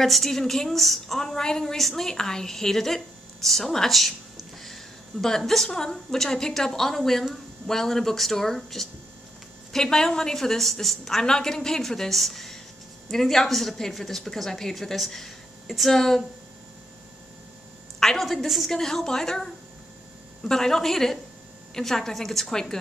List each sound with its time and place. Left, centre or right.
0.0 s a woman's voice: centre
18.0 s a woman's voice: centre